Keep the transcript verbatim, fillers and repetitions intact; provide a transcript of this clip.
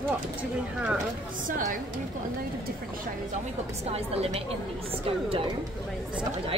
What do we have? So we've got a load of different shows on. We've got The Sky's the Limit in the Sky Dome. Sky Dome.